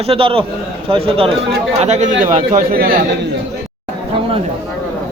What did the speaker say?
600 ধরো, 600 ধরো, আধা কেজি দেবা, 600 ধরো, আধা কেজি।